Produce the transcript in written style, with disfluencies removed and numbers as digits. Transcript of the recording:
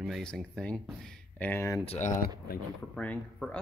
Amazing thing. And thank you for praying for us.